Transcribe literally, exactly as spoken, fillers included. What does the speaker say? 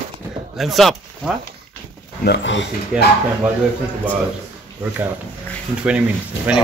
Lens up! Huh? No. Okay, Cam, Cam, what do you think about workout? In twenty minutes. twenty.